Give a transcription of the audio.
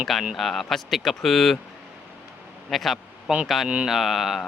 กันพลาสติกกระพือ นะครับ ป้องกัน